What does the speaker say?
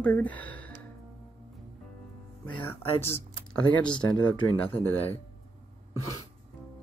Bird. Yeah, I think I just ended up doing nothing today.